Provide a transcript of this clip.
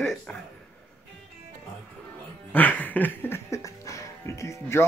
He keeps dropping.